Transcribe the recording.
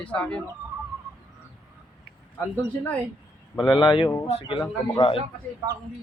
Sa akin, oh. Andun sila eh. Malalayo, oh. Sige lang, kumakain. Kasi bagong.